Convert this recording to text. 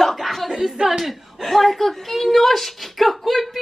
Сами. Ой, какие ножки, какой.